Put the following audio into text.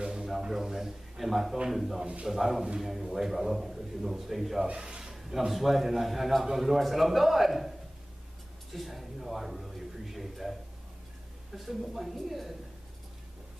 And I'm drilling in, and my thumb is numb because I don't do manual labor. I love my cushy little state job. And I'm sweating, and I knocked on the door. I said, I'm done. She said, you know, I really appreciate that. I said, but my hand.